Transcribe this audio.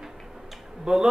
But look.